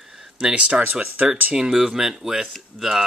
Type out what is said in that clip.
And then he starts with 13 movement with the